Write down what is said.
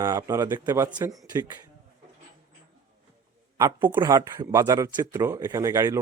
আপনারা দেখতে পাচ্ছেন ঠিক আটপুকুর হাট বাজারের চিত্র। এখানে গাড়ি।